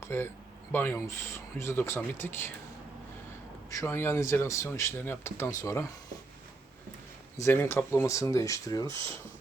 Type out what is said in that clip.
Ve banyomuz %90 bitik. Şu an yan izolasyon işlerini yaptıktan sonra zemin kaplamasını değiştiriyoruz.